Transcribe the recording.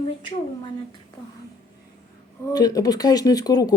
Чого у мене тут погано? Ти опускаєш низько руку.